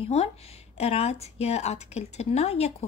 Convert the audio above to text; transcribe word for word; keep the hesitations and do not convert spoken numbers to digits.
የሚሆን እራት የአትክልትና የኮ